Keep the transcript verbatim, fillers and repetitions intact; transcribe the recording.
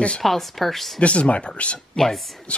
There's Paul's purse. This is my purse. Yes. My